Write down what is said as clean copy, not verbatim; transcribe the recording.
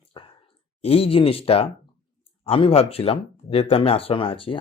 এই জিনিসটা আমি ভাবছিলাম, যেহেতু আমি আশ্রমে আছি,